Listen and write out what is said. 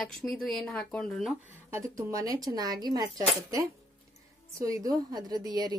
ಲಕ್ಷ್ಮಿದು ಏನು ಹಾಕೊಂಡ್ರು ಅದಕ್ಕೆ ತುಂಬಾನೇ ಚೆನ್ನಾಗಿ ಮ್ಯಾಚ್ ಆಗುತ್ತೆ. ಸೊ ಇದು ಅದ್ರದ್ದು ಇಯರಿಂಗ್.